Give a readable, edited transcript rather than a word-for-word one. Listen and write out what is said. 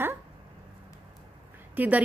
تقدري.